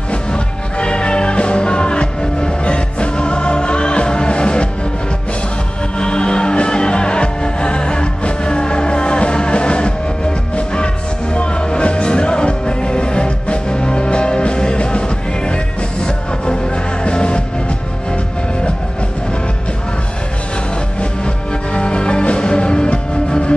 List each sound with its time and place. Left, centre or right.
0.1 s music: left
5.9 s music: left
21.7 s music: left